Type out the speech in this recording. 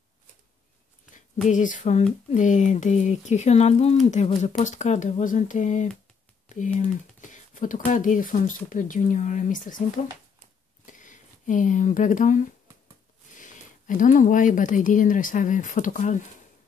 This is from the Kyuhyun album. There was a postcard, there wasn't a photo card. This is from Super Junior Mr. Simple. Breakdown. I don't know why, but I didn't receive a photo card.